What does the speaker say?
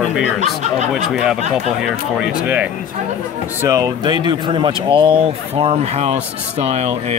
Beers, of which we have a couple here for you today. So they do pretty much all farmhouse style.